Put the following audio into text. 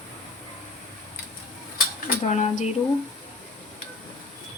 ધાણા જીરું.